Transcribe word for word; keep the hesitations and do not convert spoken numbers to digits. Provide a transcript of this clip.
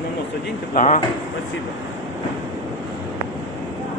На нос одіньте, будь Ага. ласка. Спасибо.